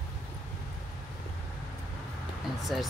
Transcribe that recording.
And it says